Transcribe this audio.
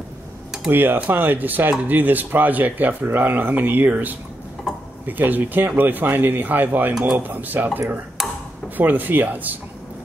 We finally decided to do this project after I don't know how many years, because we can't really find any high volume oil pumps out there for the Fiats.